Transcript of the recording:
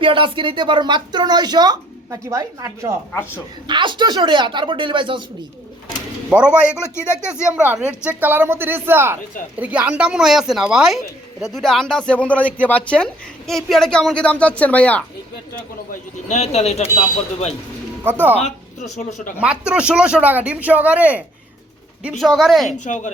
পেয়ারটা আজকে নিতে পারো মাত্র 900 নাকি ভাই 800? 800। 800 টাকা, তারপর delivery charge free. বড় ভাই, এগুলো কি দেখতেছি আমরা? রেড চেক কালারের মধ্যে রেসার। রেসার। এটা কি আন্ডা মনে হয় আছে না ভাই? এটা দুইটা আন্ডা আছে বন্ধুরা, দেখতে পাচ্ছেন। এই পেয়ারটা কেমন কি দাম চাচ্ছেন ভাইয়া? এই পেয়ারটা কোনো ভাই যদি নেয় তাহলে এটার দাম পড়বে ভাই কত? মাত্র 1600 টাকা। মাত্র 1600 টাকা, ডিম সহকারে, ডিম সহকারে। ডিম সহকারে।